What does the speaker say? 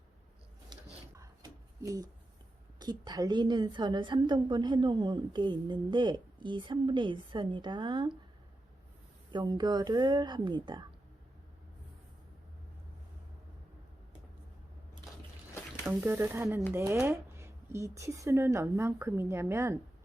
이 깃 달리는 선을 3등분 해 놓은 게 있는데 이 3분의 1선이랑 연결을 합니다. 연결을 하는데 이 치수는 얼만큼이냐면